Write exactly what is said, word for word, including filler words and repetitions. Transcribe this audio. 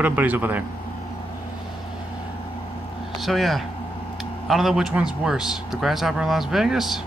Buddy's over there. So yeah, I don't know which one's worse, the grasshopper in Las Vegas.